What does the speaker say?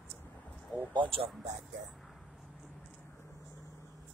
A whole bunch of them back there.